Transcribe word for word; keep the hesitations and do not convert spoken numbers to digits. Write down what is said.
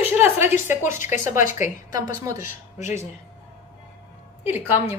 Следующий раз родишься кошечкой, собачкой, там посмотришь в жизни. Или камнем.